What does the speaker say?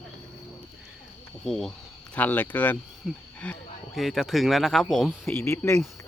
โอ้โห ชันเหลือเกิน โอเคจะถึงแล้วนะครับผม อีกนิดนึง